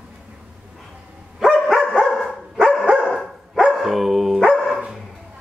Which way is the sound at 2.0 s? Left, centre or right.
Centre.